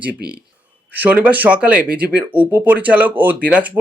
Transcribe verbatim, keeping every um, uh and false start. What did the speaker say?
BGB. শনিবার সকালে বিজিবির উপপরিচালক ও দিনাজপুর।